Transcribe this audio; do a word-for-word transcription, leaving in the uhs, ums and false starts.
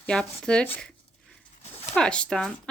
Yaptık. Baştan.